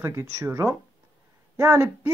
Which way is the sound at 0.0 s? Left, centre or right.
Right.